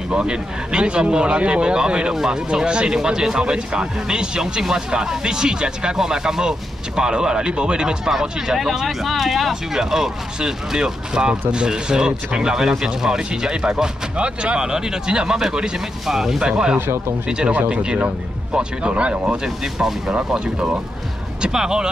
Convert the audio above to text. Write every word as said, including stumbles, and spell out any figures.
无要紧，恁全部人加无共我买两百，做信任我这个头家一家，恁相信我一家，你试食一摆看觅敢好，一百落来，你无买你买一百块试食，拢收去，拢收去，二四六八十十二，一边六个人加一百，你试食一百块，一百落，你著真正毋捌买过，你是买一百一百块啊？你这拢爱平均哦，挂手套拢爱用哦，这你包物件拢挂手套哦，一百块。